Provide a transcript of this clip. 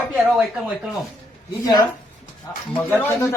પહેરો વૈકણ વૈકણ ઈ પહેરો. મગજ તો.